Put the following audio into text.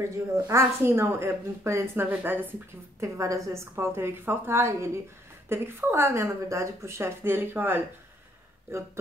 Perdi o Ah, sim, não, é abrindo parênteses, na verdade, assim, porque teve várias vezes que o Paulo teve que faltar e ele teve que falar, né, na verdade, pro chefe dele que, olha, eu